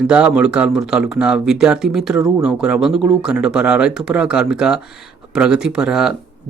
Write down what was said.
ಮೊಳಕಾಲ್ಮೂರು ತಾಲೂಕಿನ ವಿದ್ಯಾರ್ಥಿ ಮಿತ್ರರು, ನೌಕರ ಬಂಧುಗಳು, ಕನ್ನಡ ಪರ, ರೈತಪರ, ಕಾರ್ಮಿಕ ಪ್ರಗತಿಪರ.